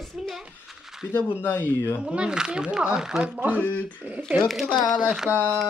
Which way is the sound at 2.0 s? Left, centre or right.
Centre.